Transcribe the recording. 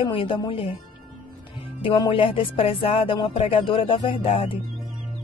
Da mulher. De uma mulher desprezada, uma pregadora da verdade.